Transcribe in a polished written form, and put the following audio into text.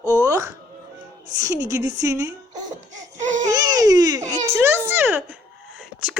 Oh. Seni gidi seni. İtirazı.